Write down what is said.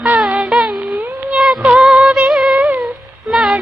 അടഞ്ഞ കോവിൽ.